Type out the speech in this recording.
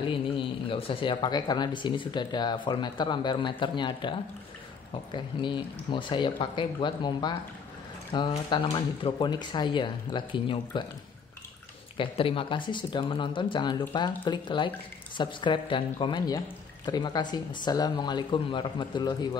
Ini nggak usah saya pakai karena di sini sudah ada voltmeter, ampere meternya ada. Oke, ini mau saya pakai buat mompa tanaman hidroponik saya lagi nyoba. Oke, terima kasih sudah menonton. Jangan lupa klik like, subscribe, dan komen ya. Terima kasih. Assalamualaikum warahmatullahi wabarakatuh.